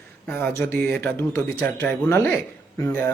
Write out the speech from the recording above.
যদি এটা দ্রুত বিচার ট্রাইব্যুনালে।